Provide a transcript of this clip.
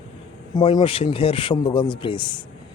ময়মনসিংহের শম্ভুগঞ্জ ব্রিজ।